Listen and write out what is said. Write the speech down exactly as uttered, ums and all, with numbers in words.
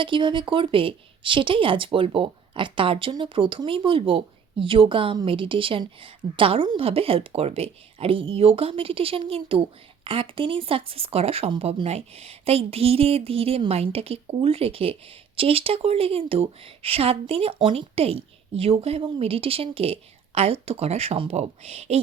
কিভাবে করবে সেটাই আজ বলবো। আর তার জন্য প্রথমেই বলবো, যোগা মেডিটেশন দারুণভাবে হেল্প করবে। আর এই যোগা মেডিটেশন কিন্তু একদিনেই সাকসেস করা সম্ভব নয়, তাই ধীরে ধীরে মাইন্ডটাকে কুল রেখে চেষ্টা করলে কিন্তু সাত দিনে অনেকটাই যোগা এবং মেডিটেশনকে আয়ত্ত করা সম্ভব। এই।